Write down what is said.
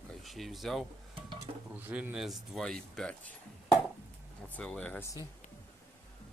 Ще й взяв пружини з 2,5. Оце Legacy.